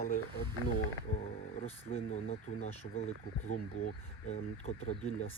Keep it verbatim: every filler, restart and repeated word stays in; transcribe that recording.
Одну о, рослину на ту нашу велику клумбу, ем, котра біля.